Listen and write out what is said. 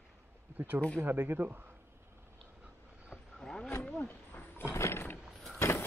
Itu curug ya hade gitu. Sorangan ieu mah.